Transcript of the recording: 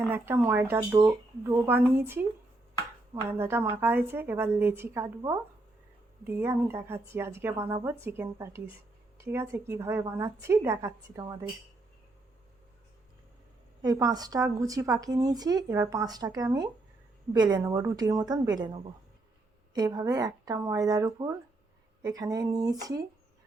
এখানে একটা ময়দা ডো বানিয়েছি, ময়দাটা মাখা হয়েছে। এবার লেচি কাটবো, দিয়ে আমি দেখাচ্ছি আজকে বানাবো চিকেন প্যাটিস। ঠিক আছে, কিভাবে বানাচ্ছি দেখাচ্ছি তোমাদের। এই 5টা গুচি পাকিয়ে নিয়েছি। এবার 5টাকে আমি বেলে নেবো, রুটির মতন বেলে নেবো। এভাবে একটা ময়দার উপর এখানে নিয়েছি।